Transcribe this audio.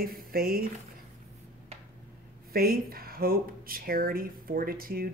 Faith, hope, charity, fortitude.